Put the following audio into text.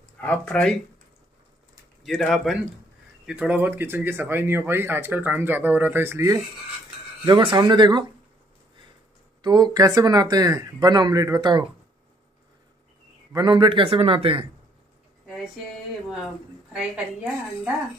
Half fry, ये रहा बन। ये थोड़ा बहुत किचन की सफाई नहीं हो पाई, आजकल काम ज़्यादा हो रहा था इसलिए। देखो सामने देखो, तो कैसे बनाते हैं बन ऑमलेट बताओ, बन ऑमलेट कैसे बनाते हैं? ऐसे फ्राई कर लिया अंडा।